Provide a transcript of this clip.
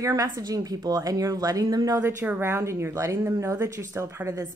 You're messaging people and you're letting them know that you're around and you're letting them know that you're still part of this